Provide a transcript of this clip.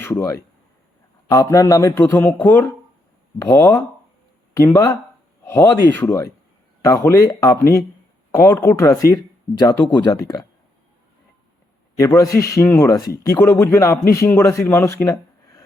শুরু হয়, আপনার নামের প্রথম অক্ষর ভ কিংবা হ দিয়ে শুরু হয়, তাহলে আপনি কর্কট রাশির জাতক ও জাতিকা। এরপর আসি সিংহ রাশি। কী করে বুঝবেন আপনি সিংহ রাশির মানুষ কিনা?